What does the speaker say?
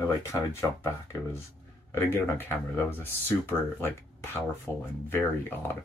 I like kind of jumped back. I didn't get it on camera. That was a super like powerful and very odd.